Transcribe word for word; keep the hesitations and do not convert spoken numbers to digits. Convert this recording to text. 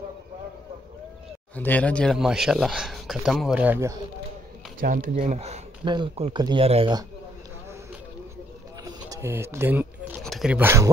अंधेरा जेह्ड़ा माशाअल्लाह खत्म हो रहा हैगा, चंद जेह्ड़ा बिल्कुल क्लियर हैगा ते दिन तकरीबन।